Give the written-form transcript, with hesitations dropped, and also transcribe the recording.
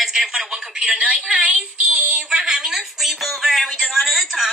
Get in front of one computer and they're like, "Hi, Steve, we're having a sleepover and we just wanted to talk.